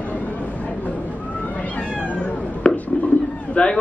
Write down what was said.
第5